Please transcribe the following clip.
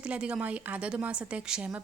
ത്തിലധികമായി അതതു മാസത്തെ ക്ഷേമ.